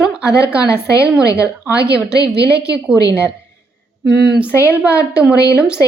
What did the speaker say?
அதற்கான செயல்முறைகள் ஆகியவற்றை விளக்கி கூறினர். செயல்பாட்டு முறையிலும்.